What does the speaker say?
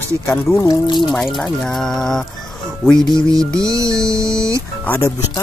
Bersihkan dulu mainannya. Widih widih, ada bus.